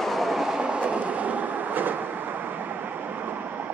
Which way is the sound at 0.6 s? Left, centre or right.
Right.